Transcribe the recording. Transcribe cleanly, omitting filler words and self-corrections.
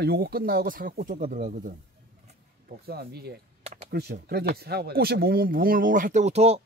요거 끝나고 사과 꽃조가 들어가거든. 복숭아 미게. 그렇죠. 그래서 이제 사과보다 꽃이 몽글몽글 할 때부터.